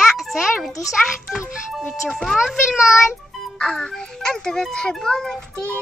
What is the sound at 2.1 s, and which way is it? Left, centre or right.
Speech, centre.